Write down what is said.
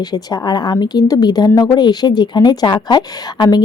এসেছে। আর আমি কিন্তু বিধাননগরে এসে যেখানে চা খাই আমি।